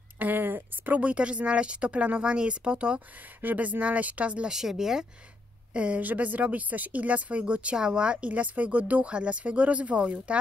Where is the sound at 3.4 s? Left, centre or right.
Right.